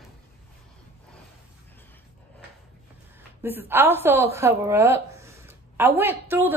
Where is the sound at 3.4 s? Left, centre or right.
Centre.